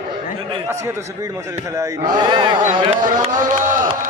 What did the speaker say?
80 تو سپیڈ مسئلے تھلے آئی نہیں۔